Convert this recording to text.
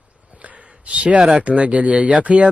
Şiar aklına geliyor. Yakıya.